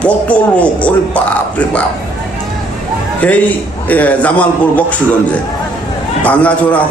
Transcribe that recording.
কত লোক, ওরে বাপ রে বাপ। এই জামালপুর বকশীগঞ্জে ভাঙাচোরা।